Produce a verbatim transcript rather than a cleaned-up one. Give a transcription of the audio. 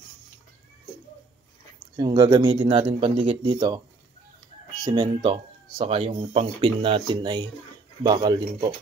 So, yung gagamitin natin pandikit dito, simento, saka yung pangpin natin ay bakal din po.